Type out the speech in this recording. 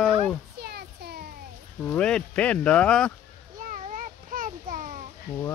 Red panda. Yeah, red panda.